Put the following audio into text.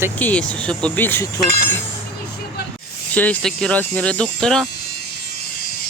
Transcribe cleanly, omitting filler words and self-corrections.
Такі є, все побільше трошки. Ще є такі різні редуктора.